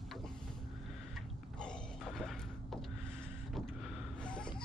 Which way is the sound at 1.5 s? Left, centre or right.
Centre.